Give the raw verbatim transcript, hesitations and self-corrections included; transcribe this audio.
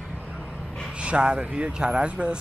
شرقی کرج به.